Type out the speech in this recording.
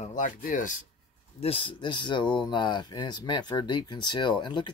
Like this. This is a little knife, and it's meant for a deep conceal. And look at